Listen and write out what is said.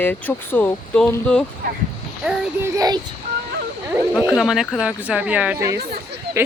Çok soğuk, dondu. Bakın ama ne kadar güzel bir yerdeyiz.